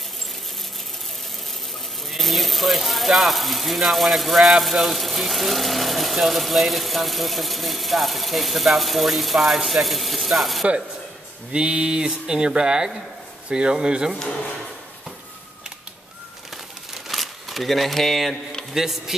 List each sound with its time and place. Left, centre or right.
2.0 s speech: centre
11.5 s speech: centre
17.1 s a sound: centre
18.7 s speech: centre